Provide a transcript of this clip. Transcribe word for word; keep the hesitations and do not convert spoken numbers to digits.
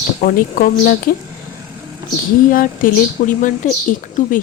অনেক কম লাগে। ঘি আর তেলের পরিমাণটা একটু বেশি।